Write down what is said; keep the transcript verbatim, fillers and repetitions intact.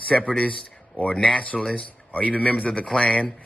Separatists or nationalists or even members of the Klan.